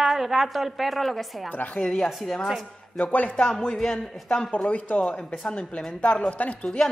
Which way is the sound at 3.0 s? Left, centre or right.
Left.